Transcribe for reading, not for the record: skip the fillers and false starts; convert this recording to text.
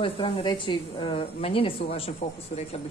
Strane reći, manjine su u vašem fokusu, rekla bih.